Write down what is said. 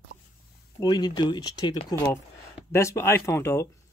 All you need to do is take the cover off. Best way I found out.